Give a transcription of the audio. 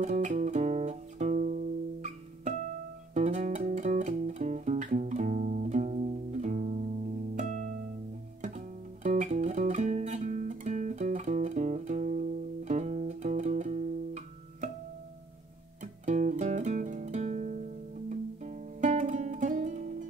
(no speech)